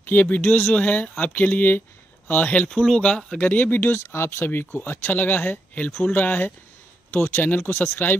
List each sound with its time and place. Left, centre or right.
0.0 s speech: left
0.7 s speech: left
2.7 s speech: centre
3.0 s speech: centre
3.3 s speech: left
4.0 s speech: left
5.0 s speech: left
5.9 s speech: centre
6.1 s speech: left
7.1 s speech: left